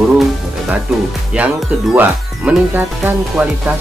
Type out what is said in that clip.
Burung murai batu. Yang kedua, meningkatkan kualitas.